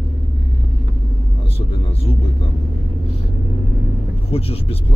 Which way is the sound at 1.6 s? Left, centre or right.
Left.